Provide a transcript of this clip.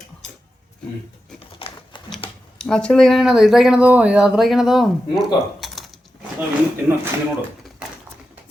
ಆ ಚೀಲ ಏನೇನದ? ಇದ್ರಾಗ ಏನದೋ, ಅದ್ರಾಗ ಏನದೋ? ನೋಡ್ಕೋ, ಇನ್ನು ತಿನ್ನೋ, ತಿನ್ನು ನೋಡು.